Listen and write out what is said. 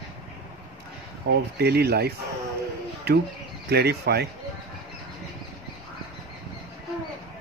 Of daily life to clarify.